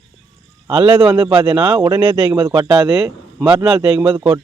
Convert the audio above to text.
அல்லது வந்து பார்த்தீங்கன்னா உடனே தேய்க்கும் போது கொட்டாது, மறுநாள் தேய்க்கும் போது கொட்டும்.